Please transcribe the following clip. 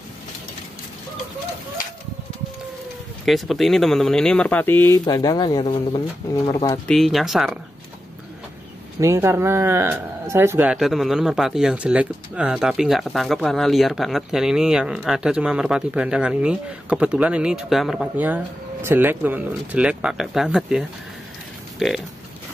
Oke, seperti ini teman-teman. Ini merpati bandangan ya teman-teman. Ini merpati nyasar. Ini karena saya juga ada teman-teman merpati yang jelek, tapi nggak ketangkep karena liar banget. Dan ini yang ada cuma merpati bandangan ini. Kebetulan ini juga merpatinya jelek teman-teman, jelek pakai banget ya. Oke.